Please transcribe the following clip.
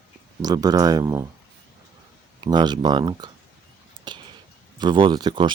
Вибираємо наш банк. Виводити кошти.